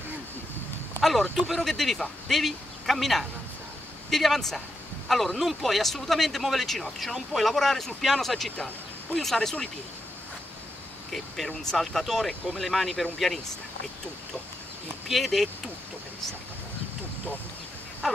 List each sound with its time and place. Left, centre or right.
1.3 s speech: centre
11.1 s speech: centre
15.0 s speech: centre
18.0 s a sound: centre